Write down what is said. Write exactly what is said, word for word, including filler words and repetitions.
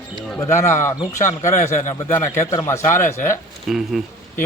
બધાના નુકસાન કરે છે અને બધાના ખેતરમાં સારે છે. હમ હમ. એ.